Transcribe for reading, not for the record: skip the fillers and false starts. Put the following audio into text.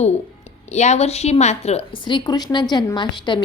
यावर्षी मात्र श्रीकृष्ण जन्माष्टमी.